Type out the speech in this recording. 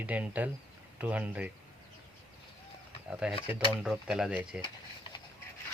Dental 200. आता ह्याचे दोन ड्रॉप त्याला द्यायचे.